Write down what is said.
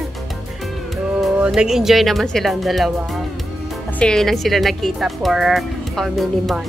So, nag-enjoy naman silang dalawa. Kasi ngayon lang sila nakita for how many months.